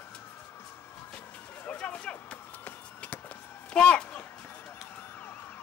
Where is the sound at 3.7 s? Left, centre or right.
Centre.